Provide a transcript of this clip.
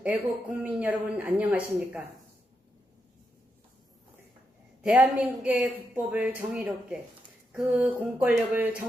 애국 국민 여러분 안녕하십니까? 대한민국의 국법을 정의롭게 그 공권력을